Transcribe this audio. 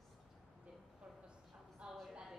The purpose of our gathering.